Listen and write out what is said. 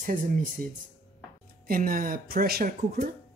Sesame seeds. In a pressure cooker.